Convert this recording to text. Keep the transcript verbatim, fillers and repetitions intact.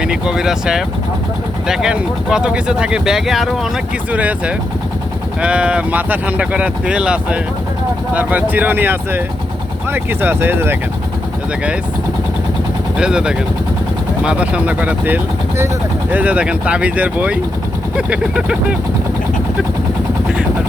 Mini কবিরাজ সাহেব, দেখেন কত কিছু থাকে ব্যাগে, আরো অনেক কিছু রয়েছে। আহ, মাথা ঠান্ডা করার তেল আছে, তারপর চিরুনি আছে, অনেক কিছু আছে। এই যে দেখেন, এই যে গাইস, এই যে দেখেন মাথা ঠান্ডা করার তেল, এই যে দেখেন তাবিজের বই। আর।